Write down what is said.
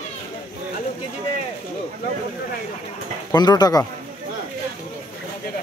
15 taka.